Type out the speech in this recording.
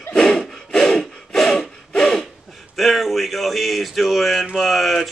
There we go. He's doing much